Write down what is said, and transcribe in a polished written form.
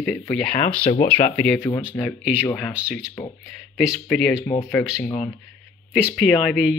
For your house, so watch that video if you want to know, is your house suitable? This video is more focusing on this PIV.